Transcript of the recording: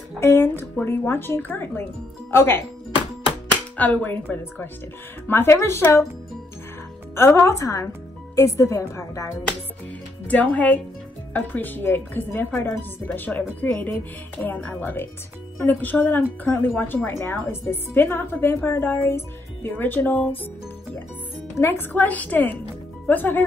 And what are you watching currently? Okay, I've been waiting for this question. My favorite show of all time is The Vampire Diaries. Don't hate, appreciate, because The Vampire Diaries is the best show ever created and I love it. And the show that I'm currently watching right now is the spin-off of Vampire Diaries, The Originals. Yes. Next question. What's my favorite